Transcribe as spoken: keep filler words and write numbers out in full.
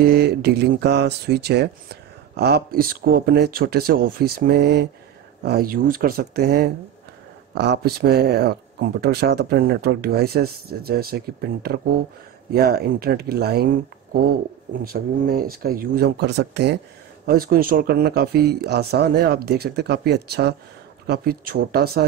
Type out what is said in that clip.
ये डी-लिंक का स्विच है। आप इसको अपने छोटे से ऑफिस में यूज़ कर सकते हैं। आप इसमें कंप्यूटर के साथ अपने नेटवर्क डिवाइसेस जैसे कि प्रिंटर को या इंटरनेट की लाइन को, उन सभी में इसका यूज़ हम कर सकते हैं। और इसको इंस्टॉल करना काफ़ी आसान है। आप देख सकते हैं काफ़ी अच्छा, काफ़ी छोटा सा।